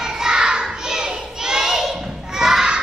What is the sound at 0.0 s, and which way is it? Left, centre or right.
Child singing, centre.